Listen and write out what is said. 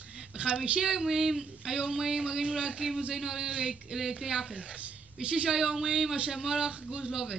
בחמישי היו אומרים עלינו להקים עוזנו לאלוקי יעקב. בשישי היו אומרים השם מלך גוז לובש.